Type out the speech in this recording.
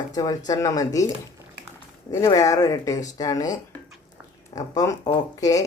പച്ച വെളിച്ചെണ്ണ മതി. ഇതിന് വേറൊരു ടേസ്റ്റാണ്. അപ്പം ഓക്കെ.